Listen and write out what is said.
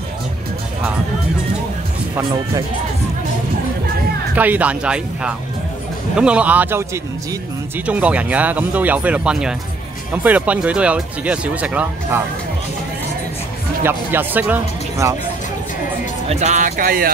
啊，funnel cake，雞蛋仔嚇。咁講到亞洲節，唔止中國人嘅，咁都有菲律賓嘅。咁菲律賓佢都有自己嘅小食啦，嚇，日式啦，嚇。係炸雞啊！